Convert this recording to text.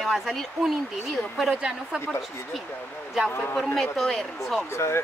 Va a salir un individuo, pero ya no fue por chisquín, ya fue por método de rizoma.